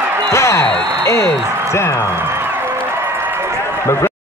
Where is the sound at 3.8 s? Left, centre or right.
Left.